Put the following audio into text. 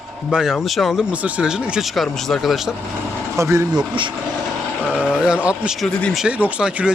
Ben yanlış anladım. Mısır silajını 3'e çıkarmışız arkadaşlar. Haberim yokmuş. Yani 60 kilo dediğim şey 90 kiloya.